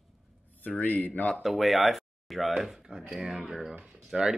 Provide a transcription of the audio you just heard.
3, not the way I drive. God damn, girl. Did I already